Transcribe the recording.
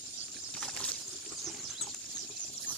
(no speech)